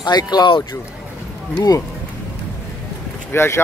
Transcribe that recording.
Aí, Cláudio, Lu, viajar.